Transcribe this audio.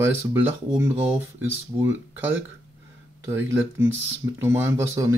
Weiße Belag oben drauf ist wohl Kalk, da ich letztens mit normalem Wasser.